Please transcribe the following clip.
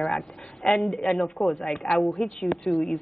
And of course, like, I will hit you too if